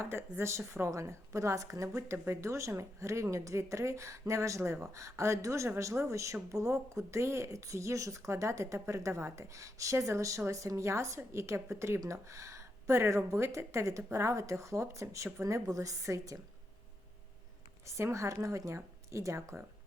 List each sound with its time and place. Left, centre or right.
0.0 s a woman's voice: right
17.9 s speech: right